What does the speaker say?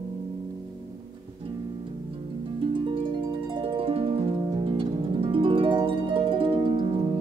(no speech)